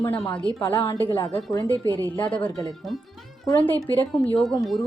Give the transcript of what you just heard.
திருமணமாகி பல ஆண்டுகளாக குழந்தை பேறு இல்லாதவர்களுக்கும், குழந்தை பிறக்கும் யோகம்.